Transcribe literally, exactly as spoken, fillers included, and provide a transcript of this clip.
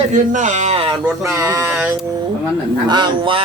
เถิดหน้านวลนาง ประมาณนั้น อ้างว่า